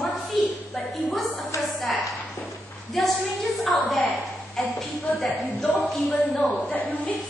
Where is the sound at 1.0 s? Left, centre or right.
Centre.